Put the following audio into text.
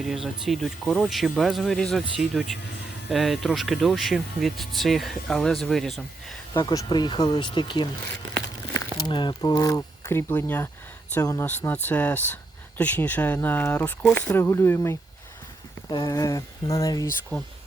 Виріза. Ці йдуть коротші, без виріза, ці йдуть трошки довші від цих, але з вирізом. Також приїхали ось такі покріплення. Це у нас на ЦС, точніше, на розкос регулюємий на навіску.